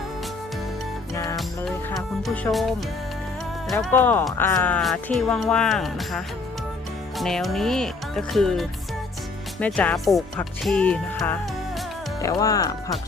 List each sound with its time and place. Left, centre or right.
1.1 s music: centre
3.7 s speech: centre